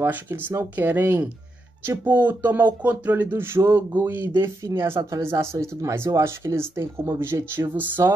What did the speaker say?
Eu acho que eles não querem, tipo, tomar o controle do jogo e definir as atualizações e tudo mais. Eu acho que eles têm como objetivo só